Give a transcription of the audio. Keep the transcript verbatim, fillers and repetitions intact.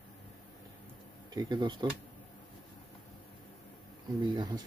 ठीक है दोस्तों, अभी यहाँ से।